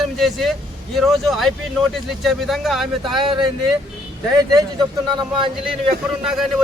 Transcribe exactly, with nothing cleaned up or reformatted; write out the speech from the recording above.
చేసి ఈ రోజు ఐపీ నోటీసులు ఇచ్చే విధంగా ఆమె తయారైంది. దయచేసి చెప్తున్నానమ్మా అంజలి, నువ్వు ఎక్కడున్నా కానీ.